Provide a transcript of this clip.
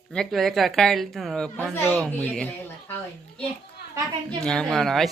એકલા એકલા ખાઈ લીધું, હવે ફોન જોવા મળ્યા. અમારા.